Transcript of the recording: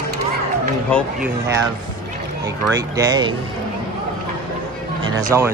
We hope you have a great day. And as always,